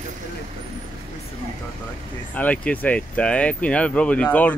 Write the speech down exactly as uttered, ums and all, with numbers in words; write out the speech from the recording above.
Cappelletta, quindi per questo mi ricordo la chiesa. Alla chiesetta, eh? Quindi aveva proprio ricordo.